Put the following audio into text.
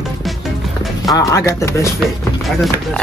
I got the best fit. I got the best.